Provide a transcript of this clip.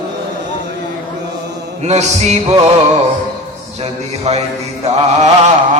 নসিব যদি হয় দিদার।